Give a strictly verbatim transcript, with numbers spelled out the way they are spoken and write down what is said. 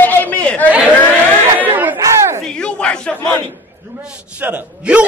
Amen. Amen. See, you worship money. Shut up. You